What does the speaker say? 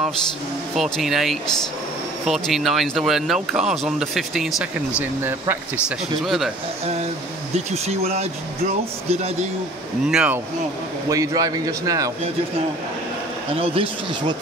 14.8s, 14.9s. There were no cars under 15 seconds in practice sessions, were there? Did you see what I drove? Did I do? No. No. Okay. Were you driving just now? Yeah, just now. I know this is what.